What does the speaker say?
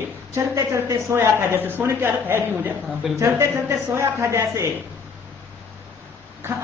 चलते चलते सोया था जैसे, सोने की आदत है जी मुझे, चलते चलते सोया था जैसे।